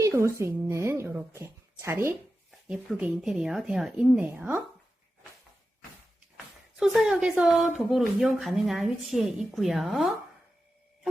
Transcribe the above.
놓을 수 있는 이렇게 자리 예쁘게 인테리어 되어 있네요. 소사역에서 도보로 이용 가능한 위치에 있고요.